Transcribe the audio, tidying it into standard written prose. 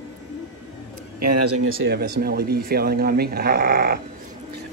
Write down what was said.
And as you can see, I have some LED failing on me. Ah.